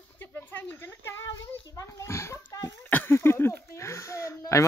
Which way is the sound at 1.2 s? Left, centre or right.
Left.